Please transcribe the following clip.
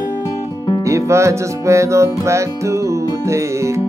If I just went on back to take.